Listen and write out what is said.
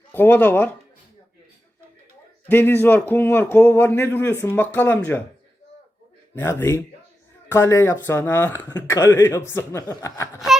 Kova da var. Deniz var, kum var, kova var. Ne duruyorsun bakkal amca? Ne yapayım? Kale yapsana, kale yapsana.